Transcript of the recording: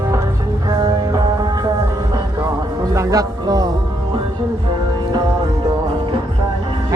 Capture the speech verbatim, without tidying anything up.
Tum dangjak ko.